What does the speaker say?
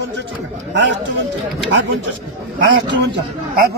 50 টাকা, আয় 850, আয় 50, আয় 850, আয়।